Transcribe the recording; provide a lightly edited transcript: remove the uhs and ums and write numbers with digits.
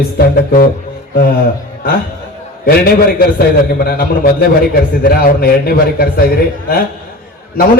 ತಂಡಕ್ಕೂ ಎರಡನೇ ಬಾರಿ ಕರೆಸ್ತಾ ಇದ್ದಾರೆ ನಿಮ್ಮನ್ನ. ನಮ್ಮನ್ನು ಮೊದಲನೇ ಬಾರಿ ಕರೆಸಿದ್ದೀರಾ, ಅವ್ರನ್ನ ಎರಡನೇ ಬಾರಿ ಕರೆಸ್ತಾ ಇದ್ದೀರಿ. ನಮ್ಮನ್ನ.